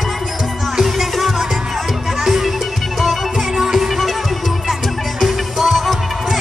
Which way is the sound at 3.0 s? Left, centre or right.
Centre.